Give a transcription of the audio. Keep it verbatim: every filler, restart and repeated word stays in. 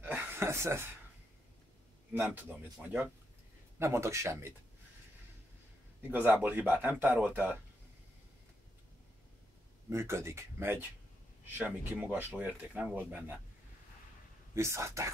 Nem tudom, mit mondjak. Nem mondok semmit. Igazából hibát nem tárolt el. Működik, megy. Semmi kimagasló érték nem volt benne. Visszaadták.